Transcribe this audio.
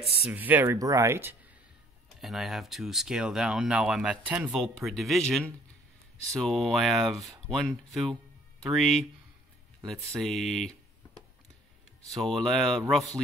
It's very bright, and I have to scale down. Now I'm at 10 volt per division, so I have 1, 2, 3, let's say, so roughly.